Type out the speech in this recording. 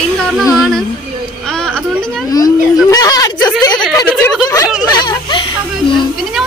കാരണമാണ്. അതുകൊണ്ട് ഞാൻ പിന്നെ ഞാൻ.